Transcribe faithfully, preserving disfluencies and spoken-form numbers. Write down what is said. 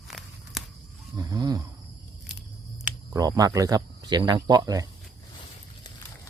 อื้อหือ กรอบมากเลยครับ เสียงดังเปาะเลย